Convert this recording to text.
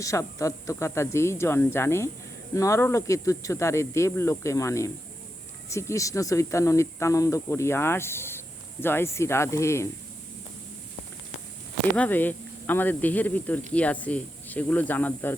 সব তত্ত্বকথা যেই জন জানে, নরলোকে তুচ্ছ তারে দেবলোকে মানে। শ্রীকৃষ্ণ চৈতন্য নিত্যানন্দ করিয়াস। জয় শ্রী রাধে। এভাবে আমাদের দেহের ভিতর কি আছে সেগুলো জানার দরকার।